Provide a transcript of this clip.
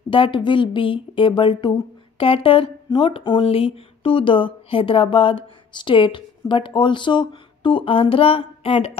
That will be able to cater not only to the Hyderabad state but also to Andhra and